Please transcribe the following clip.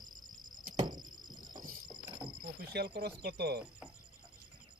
Official খরচ কত?